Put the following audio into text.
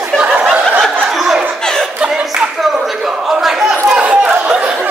Do it! Nancy Beauregard. All right.